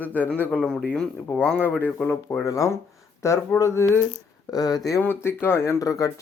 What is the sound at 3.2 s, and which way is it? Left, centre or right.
Speech, left.